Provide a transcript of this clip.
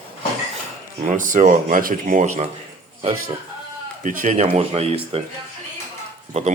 Ну все, значить, можна. Знаєш що? Печення можна їсти. Потому